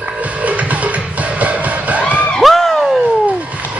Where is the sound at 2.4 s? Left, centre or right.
Centre.